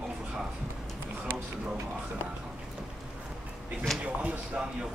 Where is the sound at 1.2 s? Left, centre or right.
Right.